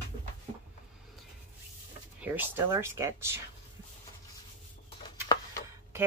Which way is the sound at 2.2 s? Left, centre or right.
Centre.